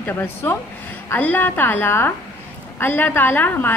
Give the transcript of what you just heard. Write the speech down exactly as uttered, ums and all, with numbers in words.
तबस्सुम। अल्लाह ताला अल्लाह ताला हमारे।